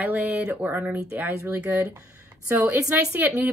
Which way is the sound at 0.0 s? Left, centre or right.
Right.